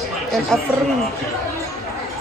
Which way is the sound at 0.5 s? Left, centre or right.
Centre.